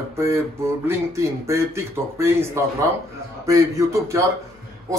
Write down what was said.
Pe LinkedIn, pe TikTok, pe Instagram, pe YouTube chiar. O